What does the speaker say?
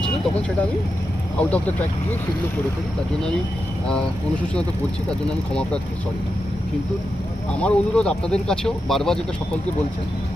ছিল, তখন সেটা আমি out of the track গিয়ে সেগুলো করে ফেলি। তার জন্য আমি অনুশোচনা তো করছি, তার জন্য আমি ক্ষমাপ্রার্থী, সরি। কিন্তু আমার অনুরোধ আপনাদের কাছেও বারবার যেটা সকলকে বলছি,